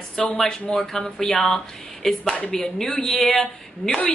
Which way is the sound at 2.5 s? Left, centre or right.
Left.